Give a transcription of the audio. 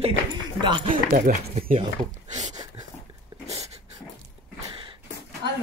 Dai. Dai, andiamo.